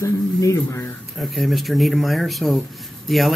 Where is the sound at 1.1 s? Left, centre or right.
Centre.